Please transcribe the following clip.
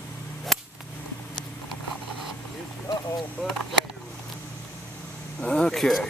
Uh-oh, butt down. Okay.